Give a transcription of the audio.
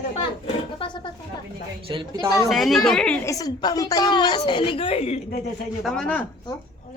Pa, pa, pa, pa, pa. Selfie tayo. Senny girl, isod pa ang tayo nga, Senny girl. Hindi, sa inyo. Tama na. Oh.